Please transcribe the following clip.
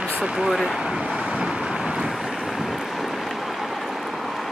Соборе.